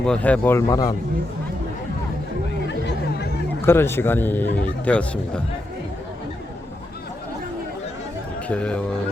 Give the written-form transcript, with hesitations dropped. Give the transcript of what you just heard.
한번 해볼 만한 그런 시간이 되었습니다. 이렇게.